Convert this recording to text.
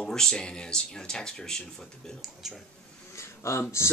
What we're saying is, the taxpayers shouldn't foot the bill. That's right.